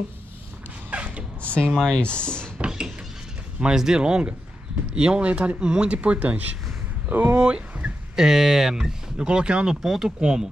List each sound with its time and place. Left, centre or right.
0.8 s a sound: right
1.6 s speech: centre
3.7 s speech: centre; by 6.4 s right
7.1 s speech: right
7.3 s speech: right
8.2 s speech: centre
9.8 s speech: centre